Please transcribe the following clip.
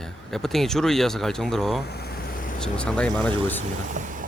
래프팅이 줄을 이어서 갈 정도로 지금 상당히 많아지고 있습니다.